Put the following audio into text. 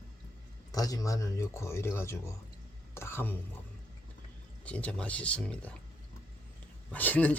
다진 마늘 넣고 이래가지고 딱 하면 뭐 진짜 맛있습니다. 맛있는지.